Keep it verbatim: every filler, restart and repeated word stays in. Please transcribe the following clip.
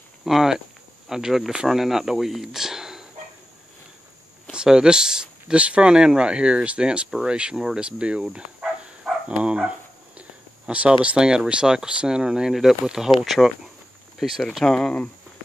Alright, I drug the front end out the weeds. So this this front end right here is the inspiration for this build. Um, I saw this thing at a recycle center and I ended up with the whole truck piece at a time.